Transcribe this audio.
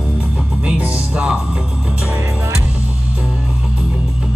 Means stop.